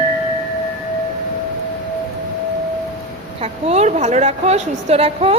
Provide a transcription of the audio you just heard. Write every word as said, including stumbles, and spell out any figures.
ঠাকুর ভালো রাখো, সুস্থ রাখো।